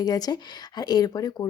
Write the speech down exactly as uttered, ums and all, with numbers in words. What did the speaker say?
গেছে। আর এরপরে।